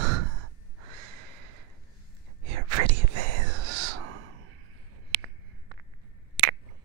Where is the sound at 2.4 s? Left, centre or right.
Right.